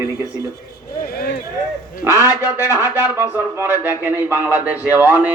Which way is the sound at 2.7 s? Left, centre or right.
Right.